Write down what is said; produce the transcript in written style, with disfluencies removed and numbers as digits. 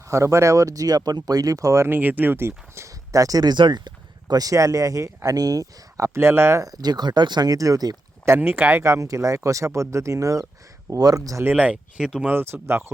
हरभऱ्यावर जी आपण पहिली फवारणी घेतली होती त्याचे रिझल्ट कसे आले आहे आणि आपल्याला जे घटक सांगितले होते त्यांनी काय काम केलं आहे, कशा पद्धतीनं वर्क झालेलं आहे हे तुम्हाला दाखव.